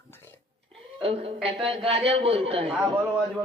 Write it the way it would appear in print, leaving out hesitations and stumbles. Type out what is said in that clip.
একটা গাজল বলতে হয়। হ্যাঁ, বলো, আজ।